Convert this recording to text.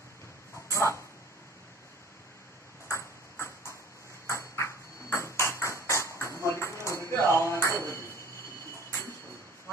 நம்ம அடிக்கணும் விட்டுட்டு அவன் அடிக்க.